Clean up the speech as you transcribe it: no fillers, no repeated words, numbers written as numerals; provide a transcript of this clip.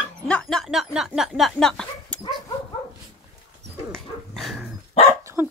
No, no, no, no, no, no, no. Don't.